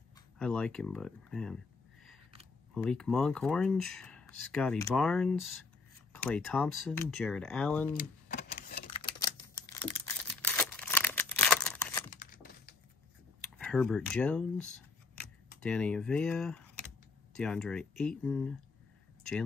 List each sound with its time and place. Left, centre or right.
0.4 s speech: centre
2.7 s speech: centre
8.3 s a sound: centre
9.2 s tearing: centre
12.1 s a sound: centre
13.6 s speech: centre